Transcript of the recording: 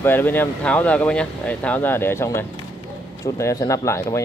Về là bên em tháo ra các bác nhé. Đấy, tháo ra để ở trong này. Chút nữa em sẽ nắp lại các bác.